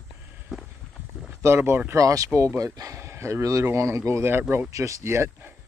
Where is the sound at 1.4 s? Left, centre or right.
Right.